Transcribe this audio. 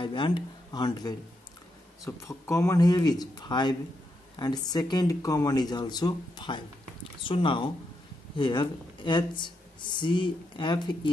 And 100. So for common here is 5 and second common is also 5. So now here HCF.